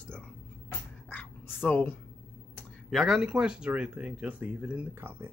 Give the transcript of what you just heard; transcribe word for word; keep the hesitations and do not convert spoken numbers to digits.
Though. So, y'all got any questions or anything, just leave it in the comments.